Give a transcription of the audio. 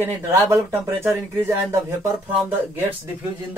यानी dry bulb temperature increase and the vapour from the gets diffuse in.